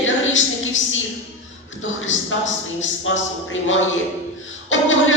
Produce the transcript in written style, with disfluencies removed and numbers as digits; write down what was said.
Для грішників всіх, хто Христа своїм Спасом приймає. О, поглянь.